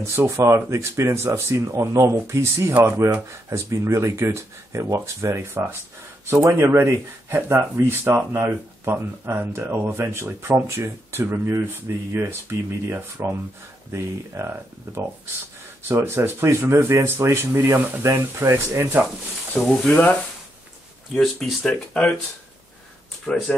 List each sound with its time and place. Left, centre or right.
0.2 s speech: right
19.7 s speech: centre
21.1 s speech: centre
23.2 s speech: centre